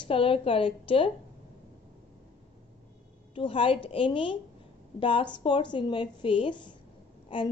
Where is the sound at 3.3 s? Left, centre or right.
Left.